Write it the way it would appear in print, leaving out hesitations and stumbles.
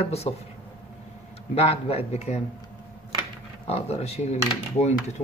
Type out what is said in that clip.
بصفر، بعد بقت بكام؟ أقدر اشيل ال point.